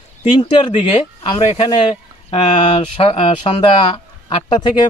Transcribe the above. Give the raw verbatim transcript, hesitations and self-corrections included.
তিনটার দিকে আমরা এখানে সন্ধ্যা আটটা থেকে।